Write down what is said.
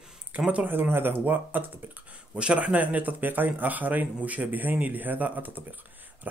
كما تلاحظون هذا هو التطبيق، وشرحنا يعني تطبيقين آخرين مشابهين لهذا التطبيق.